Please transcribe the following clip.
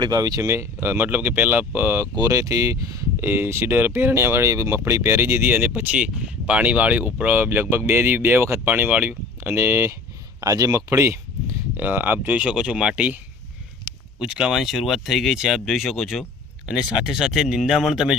વાવી છે મેં. મતલબ કે પહેલાં કોરેથી એ સીડર પેરણિયાવાળી મગફળી પહેરી દીધી અને પછી પાણીવાળી ઉપર લગભગ બે વખત પાણી વાળ્યું. અને આજે મગફળી આપ જોઈ શકો છો, માટી ઉચકાવાની શરૂઆત થઈ ગઈ છે, આપ જોઈ શકો છો. અને સાથે સાથે નિંદામણ તમે.